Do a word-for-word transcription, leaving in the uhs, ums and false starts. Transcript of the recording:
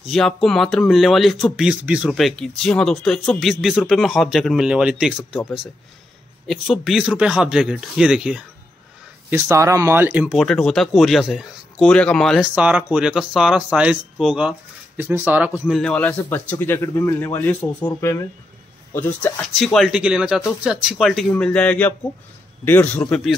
ये आपको मात्र मिलने वाली एक सौ बीस बीस रुपए की। जी हाँ दोस्तों, एक सौ बीस बीस रुपए में हाफ जैकेट मिलने वाली, देख सकते हो आप ऐसे एक सौ बीस रुपये हाफ जैकेट। ये देखिए, ये सारा माल इम्पोर्टेड होता है कोरिया से, कोरिया का माल है सारा, कोरिया का सारा साइज होगा, इसमें सारा कुछ मिलने वाला है। ऐसे बच्चों की जैकेट भी मिलने वाली है सौ सौ रुपये में, और जो उससे अच्छी क्वालिटी की लेना चाहते हो उससे अच्छी क्वालिटी की भी मिल जाएगी आपको डेढ़ सौ रुपये पीस।